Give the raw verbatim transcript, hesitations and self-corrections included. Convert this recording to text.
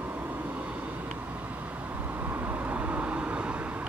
(no speech)